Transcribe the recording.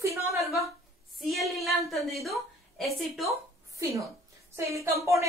ಫಿನೋನ್ ಅಲ್ವಾ? Cl ಇಲ್ಲ ಅಂತಂದ್ರೆ ಇದು ಎಸಿಟೋಫಿನೋನ್. ಸೊ ಇಲ್ಲಿ ಕಂಪೌಂಡ್.